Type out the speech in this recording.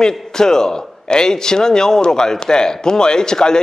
Limit h는 0으로 갈 때 분모 h 깔려.